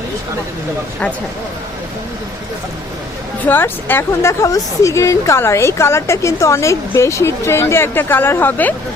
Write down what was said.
আচ্ছা ভিউয়ার্স, এখন দেখাবো sea green colour. এই কালারটা কিন্তু অনেক বেশি ট্রেন্ডে একটা কালার হবে।